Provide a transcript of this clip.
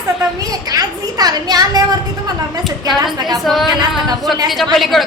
तर मी आज इथं आले. मी आल्यावरती तुम्हाला मेसेज केला असता कारण ते का, फोन केला असता का, बोलले असते. शक्तीच्या पलीकडे.